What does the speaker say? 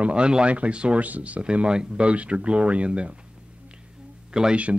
Unlikely sources that they might boast or glory in them. Galatians